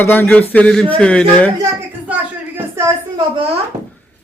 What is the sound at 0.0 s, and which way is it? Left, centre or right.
Speech, left.